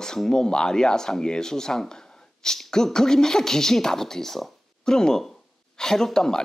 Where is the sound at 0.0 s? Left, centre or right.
Centre.